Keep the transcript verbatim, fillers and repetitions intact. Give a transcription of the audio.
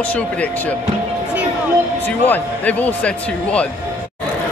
What's your prediction? two one. two one. They've all said two one.